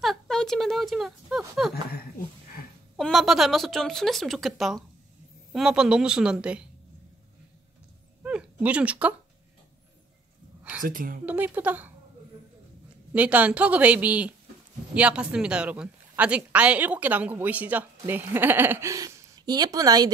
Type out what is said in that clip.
아, 나오지마, 나오지마. 엄마 아빠 닮아서 좀 순했으면 좋겠다. 엄마 아빠는 너무 순한데. 물 좀 줄까? 세팅하고. 너무 예쁘다. 네, 일단 터그 베이비 예약 받습니다, 여러분. 아직 알 7개 남은 거 보이시죠? 네. 이 예쁜 아이들.